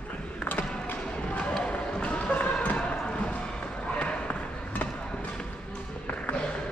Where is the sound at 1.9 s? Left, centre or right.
Left.